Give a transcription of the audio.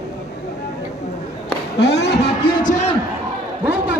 হ্যাঁ, হাঁকিয়েছেন।